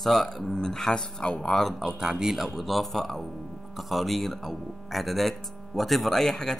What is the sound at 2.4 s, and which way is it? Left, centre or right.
Speech, centre.